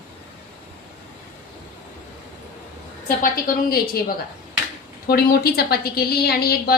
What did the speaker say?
चपाती करून घ्यायची आहे बघा. थोडी मोठी चपाती केली आणि एक बाजू.